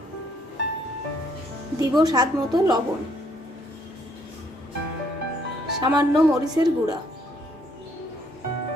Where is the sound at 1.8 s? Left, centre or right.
Centre.